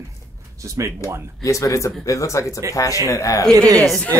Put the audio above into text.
Just made one. Yes, but it looks like it's a passionate ab. It is.